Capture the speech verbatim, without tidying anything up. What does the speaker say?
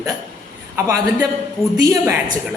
അപ്പോൾ അതിന്റെ പുതിയ ബാച്ചുകൾ.